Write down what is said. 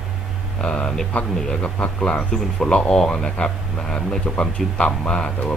ในภาคเหนือกับภาคกลางซึ่งเป็นฝนละอองนะครับนะฮะเนื่องจากความชื้นต่ำมากแต่ว่า